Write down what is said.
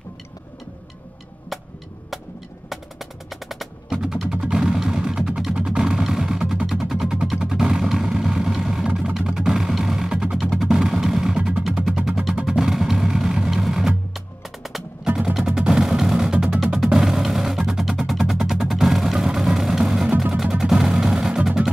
(no speech)